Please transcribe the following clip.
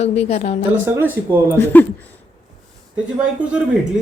बी करावं लागेल. त्याला सगळं शिकवावं लागेल. त्याची बायको जर भेटली.